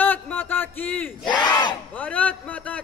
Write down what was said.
माता की जय। भारत माता।